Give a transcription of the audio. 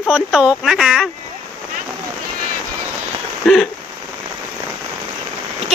ฝนตกนะคะ